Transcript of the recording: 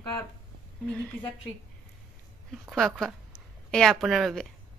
Mini pizza treat. খোৱা খোৱা, এয়া আপোনাৰ বাবে।